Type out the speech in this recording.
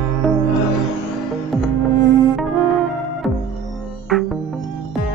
(no speech)